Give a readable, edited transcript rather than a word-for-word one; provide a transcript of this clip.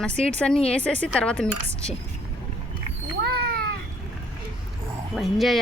Seeds అన్నీ వేసేసి తర్వాత మిక్స్ చేయి. ఎంజాయ్.